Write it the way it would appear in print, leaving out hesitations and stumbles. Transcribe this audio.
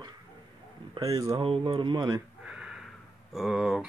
Pays a whole lot of money.